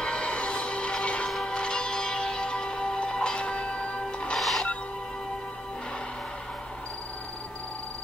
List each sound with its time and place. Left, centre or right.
0.0 s music: left
4.4 s music: centre